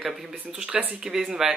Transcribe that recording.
Glaube ich, ein bisschen zu stressig gewesen, weil